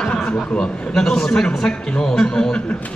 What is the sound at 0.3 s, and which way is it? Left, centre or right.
A man's voice, centre.